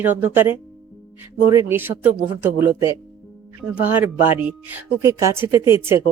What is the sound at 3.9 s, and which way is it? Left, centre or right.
Speech, right.